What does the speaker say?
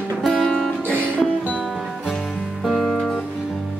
(no speech)